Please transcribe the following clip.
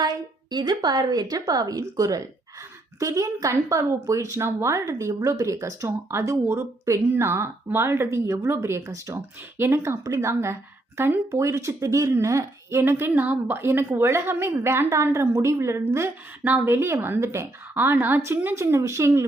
Hi, இது பார்வையற்ற பாவையின் குரல். திடீர்னு கண் பார்வை போயிடுச்சுன்னா வாழ்கிறது எவ்வளோ பெரிய கஷ்டம். அது ஒரு பெண்ணாக வாழ்கிறது எவ்வளோ பெரிய கஷ்டம். எனக்கு அப்படிதாங்க, கண் போயிடுச்சு திடீர்னு. எனக்கு உலகமே வேண்டான்ற முடிவிலிருந்து நான் வெளியே வந்துட்டேன். ஆனால் சின்ன சின்ன விஷயங்களுக்கு.